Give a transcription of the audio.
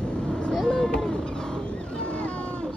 Hello, buddy.